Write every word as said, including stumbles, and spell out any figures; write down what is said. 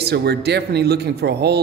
So we're definitely looking for a whole